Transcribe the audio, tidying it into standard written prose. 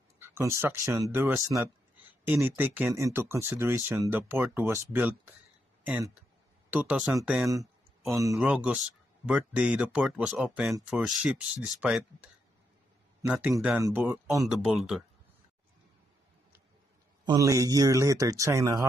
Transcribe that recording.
construction, there was not any taken into consideration. The port was built in 2010 on Rogo's birthday. The port was opened for ships despite nothing done on the boulder. Only a year later, China.